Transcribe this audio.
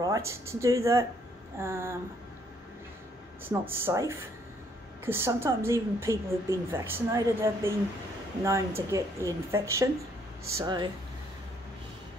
Right to do that. It's not safe, because sometimes even people who've been vaccinated have been known to get the infection. So.